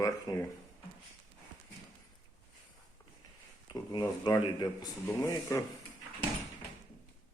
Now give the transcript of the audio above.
Верхньою. Тут у нас далі йде посудомийка.